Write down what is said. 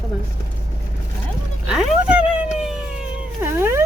잠깐만. 아이고, 잘하네. 아유.